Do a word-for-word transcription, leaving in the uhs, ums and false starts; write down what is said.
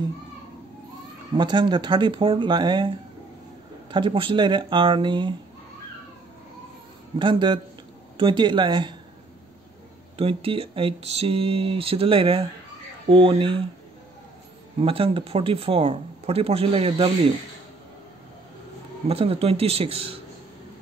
ꯃꯊꯪꯗ thirty four ꯂꯥꯛꯑꯦ, ꯊꯥꯔꯇꯤ ꯐꯣꯔꯁꯤ ꯂꯩꯔꯦ ꯑꯥꯔꯅꯤ꯫ ꯃꯊꯪꯗ ꯇ꯭ꯋꯦꯟꯇꯤ ꯑꯩꯠ ꯂꯥꯛꯑꯦ, ꯇ꯭ꯋꯦꯟꯇꯤ ꯑꯩꯠꯁꯤ ꯁꯤꯗ ꯂꯩꯔꯦ ꯑꯣꯅꯤ꯫ ꯃꯊꯪꯗ forty four, forty ꯐꯣꯔꯁꯤ ꯂꯩꯔꯦ ꯗꯕ꯭ꯂꯤꯎ꯫ ꯃꯊꯪꯗ ꯇ꯭ꯋꯦꯟꯇꯤ ꯁꯤꯛꯁ꯫